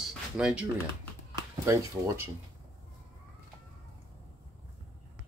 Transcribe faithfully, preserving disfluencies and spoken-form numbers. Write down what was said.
Nigeria. Thank you for watching.